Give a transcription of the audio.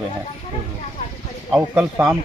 हैं। और कल शाम।